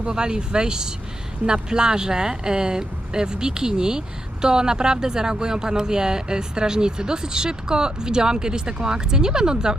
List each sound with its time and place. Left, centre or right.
0.1 s speech: right